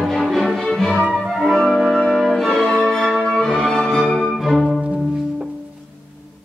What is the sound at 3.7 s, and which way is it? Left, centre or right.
Music, centre.